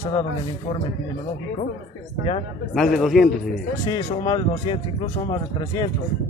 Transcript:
Se ha dado en el informe epidemiológico, ¿ya? Más de 200, sí. Sí, son más de 200, incluso son más de 300.